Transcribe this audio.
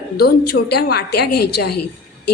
दोन छोट्या वाट्या घ्यायच्या आहेत.